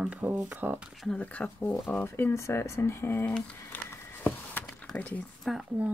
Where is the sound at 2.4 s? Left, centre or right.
Left.